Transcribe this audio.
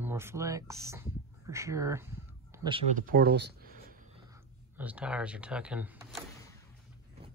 More flex for sure, especially with the portals. Those tires are tucking.